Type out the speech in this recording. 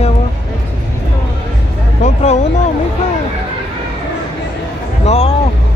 Compra uno, mija. No.